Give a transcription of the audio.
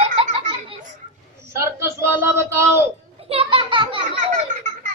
Circus वाला बताओ।